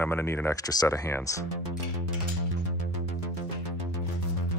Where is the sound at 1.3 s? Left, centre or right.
Left.